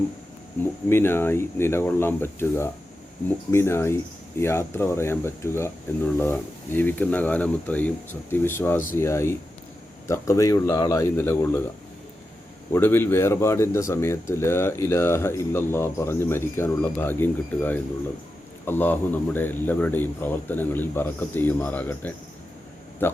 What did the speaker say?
മുഅ്മിനായി നിലകൊള്ളാൻ പറ്റുക, മുഅ്മിനായി യാത്ര പറയാൻ പറ്റുക എന്നുള്ളതാണ്. ജീവിക്കുന്ന കാലമത്രയും സത്യവിശ്വാസിയായി തഖ്വയുള്ള ആളായി നിലകൊള്ളുക. ഒടുവിൽ വേർപാടിന്റെ സമയത്ത് ലാ ഇലാഹ ഇല്ലല്ലാ പറഞ്ഞ് മരിക്കാനുള്ള ഭാഗ്യം കിട്ടുക എന്നുള്ളത്. അള്ളാഹു നമ്മുടെ എല്ലാവരുടെയും പ്രവർത്തനങ്ങളിൽ ബറക്കത്ത് ചെയ്യുമാറാകട്ടെ.